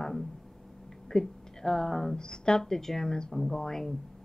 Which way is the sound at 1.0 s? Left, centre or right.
Centre.